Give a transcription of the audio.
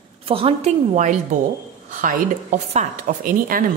For hunting wild boar, hide or fat of any animal.